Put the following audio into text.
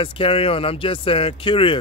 Carry on. I'm just curious.